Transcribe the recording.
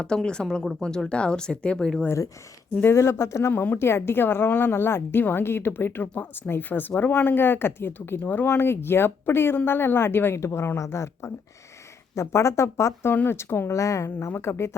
மற்றவங்களுக்கு சம்பளம் கொடுப்போம்னு சொல்லிட்டு அவர் செத்தே போயிடுவார். இந்த இதில் பார்த்தோன்னா மம்முட்டி அடிக்க வர்றவன்லாம் நல்லா அடி வாங்கிக்கிட்டு போயிட்டுருப்பான். ஸ்னைஃபர்ஸ் வருவானுங்க, கத்தியை தூக்கின்னு வருவானுங்க, எப்படி இருந்தாலும் எல்லாம் அடி வாங்கிட்டு போகிறவனாக தான் இருப்பாங்க. இந்த படத்தை பார்த்தோன்னு வச்சுக்கோங்களேன், நமக்கு அப்படியே.